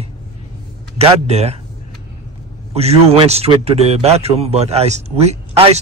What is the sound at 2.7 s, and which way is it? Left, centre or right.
A man's voice, centre.